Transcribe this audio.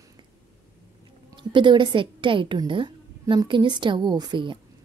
ഇപ്പോൾ ഇതിവിടെ സെറ്റായിട്ടുണ്ട്. നമുക്കിനി സ്റ്റൗ ഓഫ് ചെയ്യാം.